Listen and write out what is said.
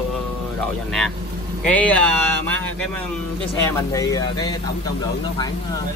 Đồ cho nè. Cái xe mình thì cái tổng trọng lượng nó khoảng.